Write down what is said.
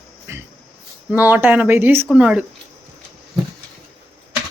180 తీసుకున్నాడు.